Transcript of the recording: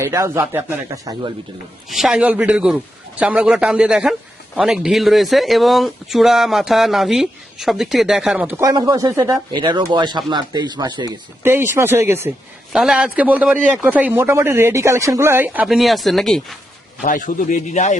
এটাও যাতে আপনার একটা শাহিওয়াল বিটের গরু। শাহিওয়াল ব্রিডের গরু। চামড়াগুলো টান দিয়ে দেখান, অনেক ঢিল রয়েছে এবং চূড়া, মাথা, নাভি সব দিক থেকে দেখার মতো। কয় মাস বয়স হয়েছে এটা? এটারও বয়স আপনার 23 মাস হয়ে গেছে। 23 মাস হয়ে গেছে। তাহলে আজকে বলতে পারি যে এক কথায় মোটামুটি রেডি কালেকশন গুলাই আপনি নিয়ে আসছেন নাকি? ভাই শুধু রেডি না।